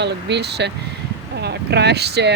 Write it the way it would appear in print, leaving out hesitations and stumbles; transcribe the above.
Більше, краще.